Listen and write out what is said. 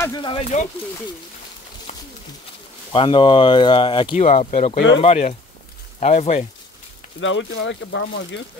Una vez yo. Cuando aquí va, pero que iban varias. ¿Sabes fue? La última vez que pasamos aquí.